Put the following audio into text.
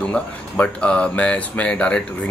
दूंगा, बट मैं इसमें डायरेक्ट।